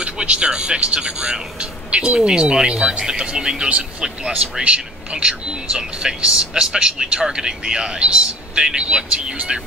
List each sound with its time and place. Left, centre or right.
0.0 s speech: right